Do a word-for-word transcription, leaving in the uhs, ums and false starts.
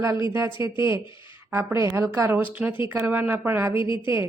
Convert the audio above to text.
લીધા છે તે આપણે હલકા રોસ્ટ નથી કરવાના, પણ આવી રીતે.